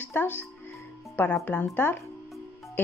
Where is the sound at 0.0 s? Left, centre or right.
Left.